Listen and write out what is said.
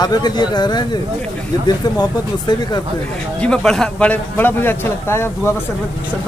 के लिए कह रहे हैं जी, ये दिल से मोहब्बत मुझसे भी करते हैं। जी मैं बड़ा बड़ा बड़ा मुझे अच्छा लगता है आप दुआ का शरबत।